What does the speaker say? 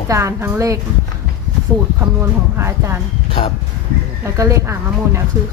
อาจารย์ทั้งเลข สูตรคำนวณของพระอาจารย์ ครับ แล้วก็เลขอ่างน้ำมนต์เนี่ยคือ